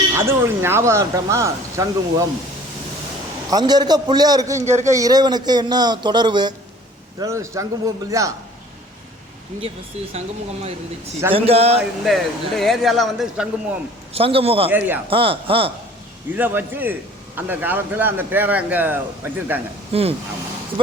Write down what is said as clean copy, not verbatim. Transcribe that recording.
அது ஒரு ஞாபகார்த்தமாக சங்குமுகம். அங்கே இருக்க பிள்ளையாருக்கு இங்கே இருக்க இறைவனுக்கு என்ன தொடர்பு? சங்குமுகம் இல்லையா? இங்கே ஃபஸ்ட்டு சங்கமுகமாக இருந்துச்சு. எங்க? இந்த ஏரியாலாம் வந்து சங்குமுகம் சங்கமுகம் ஏரியா. ஆ ஆ. இதை வச்சு அந்த காலத்தில் அந்த பேரை அங்கே வச்சுருக்காங்க. ம். இப்போ.